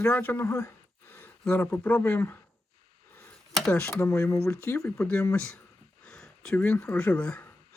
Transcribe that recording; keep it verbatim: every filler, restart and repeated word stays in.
Зарядженого. Зараз попробуємо. Теж дамо йому вольтів і подивимось, чи він оживе.